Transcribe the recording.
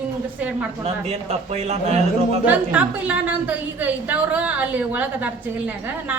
ಹಿಂಗೆ ಸೇಡ್ ಮಾಡ್ಕೊಂಡ. ನಂದೇನ್ ತಪ್ಪ ಇಲ್ಲ, ನಾ ಎದಕ್ ರೊಕ್ಕ ನನ್ ತಪ್ಪಿಲ್ಲ. ನಂದು ಈಗ ಇದ್ದವ್ರು ಅಲ್ಲಿ ಒಳಗದಾರ ಜೈಲ್ನ್ಯಾಗ. ನಾ.